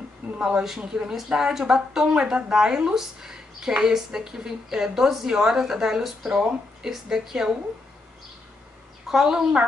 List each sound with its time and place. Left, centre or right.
0.4 s speech: centre
9.1 s speech: centre